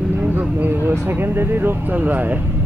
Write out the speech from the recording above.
Main road नहीं, वो secondary road चल रहा है।